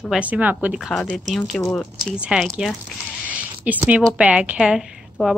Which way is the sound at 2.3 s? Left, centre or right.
Right.